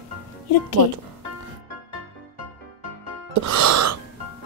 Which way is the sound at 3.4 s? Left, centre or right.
Right.